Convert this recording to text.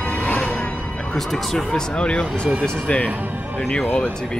Acoustic Surface Audio. So this is their new OLED TV.